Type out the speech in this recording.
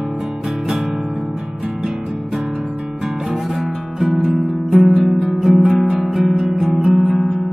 (no speech)